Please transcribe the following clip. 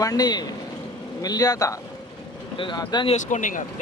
బండి మిల్ జాతా, అర్థం చేసుకోండి ఇంకా.